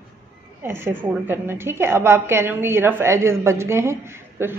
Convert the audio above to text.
ऐसे फोल्ड करना है, ठीक है। अब आप कह रहे होंगे ये रफ एजेस बच गए हैं, तो।